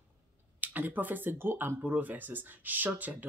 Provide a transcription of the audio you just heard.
And the prophet said, go and borrow vessels, shut your door.